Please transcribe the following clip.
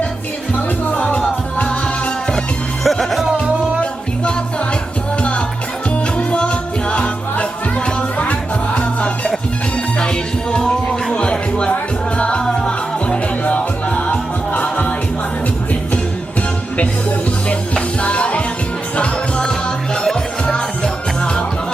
เป็นกุ้งเต้นตาแดงสาวว่า